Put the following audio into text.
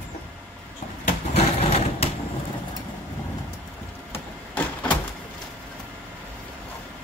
(no speech)